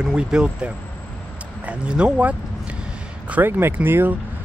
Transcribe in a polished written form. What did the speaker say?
We built them. And you know what? Craig Macneill